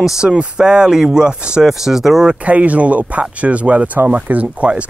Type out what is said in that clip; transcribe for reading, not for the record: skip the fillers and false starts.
On some fairly rough surfaces, there are occasional little patches where the tarmac isn't quite as